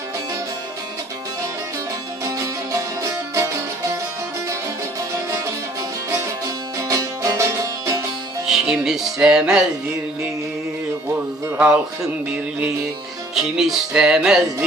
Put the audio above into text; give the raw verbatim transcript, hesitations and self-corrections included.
Kim istemez dirliği, kozdur halkın birliği. Kim istemez.